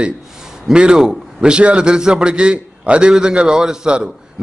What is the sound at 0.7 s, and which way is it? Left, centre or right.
A man's voice, centre.